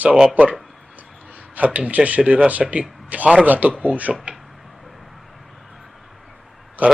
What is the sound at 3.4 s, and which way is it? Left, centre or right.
Speech, right.